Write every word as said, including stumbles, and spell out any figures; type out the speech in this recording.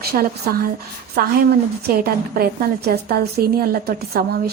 లక్ష్యాలకు సహా సహాయం అనేది చేయడానికి ప్రయత్నాలు చేస్తారు. సీనియర్లతోటి సమావేశం.